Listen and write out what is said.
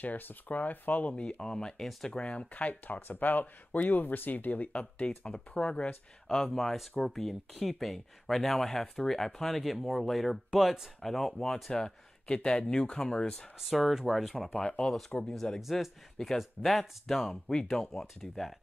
Share, subscribe, follow me on my Instagram, Kyte Talks About, where you will receive daily updates on the progress of my scorpion keeping. Right now I have 3. I plan to get more later, but I don't want to get that newcomers surge where I just want to buy all the scorpions that exist, because that's dumb. We don't want to do that.